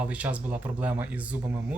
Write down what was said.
Час була проблема із зубами.